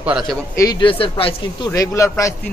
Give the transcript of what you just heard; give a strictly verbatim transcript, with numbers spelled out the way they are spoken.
করা আছে। এবং এই ড্রেসের প্রাইস কিন্তু রেগুলার প্রাইস তিন।